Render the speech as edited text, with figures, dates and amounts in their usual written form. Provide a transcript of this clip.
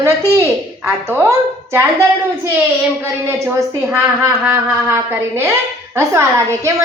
નથી, આ તો ચાંદરડું છે, એમ કરીને જોશથી હા હા હા હા હા કરીને હસવા લાગે. કેમ?